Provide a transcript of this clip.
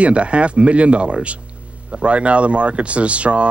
$3.5 million. Right now the market's strong.